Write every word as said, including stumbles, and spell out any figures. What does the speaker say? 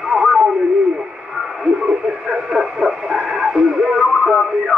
Mon ami. Zéro.